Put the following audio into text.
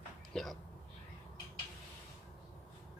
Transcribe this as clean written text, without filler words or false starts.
นะครับ